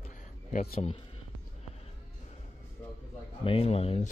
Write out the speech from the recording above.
Got some main lines.